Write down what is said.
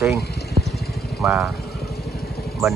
Tiên mà mình.